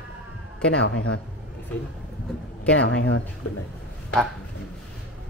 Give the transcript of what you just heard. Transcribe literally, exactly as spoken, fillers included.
Cái nào hay hơn? Cái nào hay hơn? Bên này. À.